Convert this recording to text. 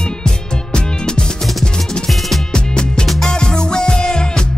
Everywhere.